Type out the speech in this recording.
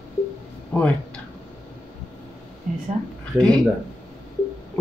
O esta. Esa. Aquí. Segunda.